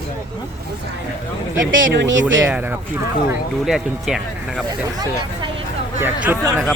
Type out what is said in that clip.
เอเต้ดูนี่สิ ดูแลนะครับทีมคู่ดูแลจนแจกนะครับแจกเสื้อ แจกชุดนะครับ